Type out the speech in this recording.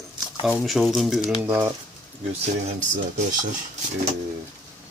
Almış olduğum bir ürün daha göstereyim hem size arkadaşlar.